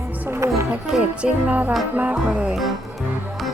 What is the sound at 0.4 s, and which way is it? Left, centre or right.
Music, right.